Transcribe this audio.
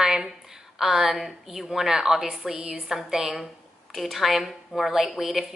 You want to obviously use something daytime, more lightweight if